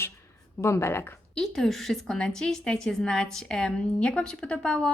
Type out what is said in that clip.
Bąbelek. I to już wszystko na dziś. Dajcie znać, jak Wam się podobało.